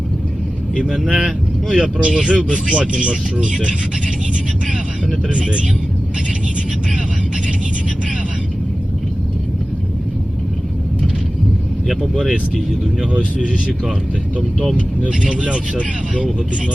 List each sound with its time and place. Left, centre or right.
0.9 s speech: centre
1.7 s speech: right
13.1 s speech: right
15.0 s speech: right